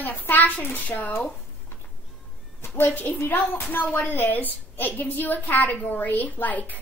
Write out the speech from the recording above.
A fashion show, which if you don't know what it is, it gives you a category like